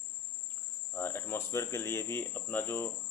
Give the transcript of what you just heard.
Atmosphere के लिए भी अपना जो।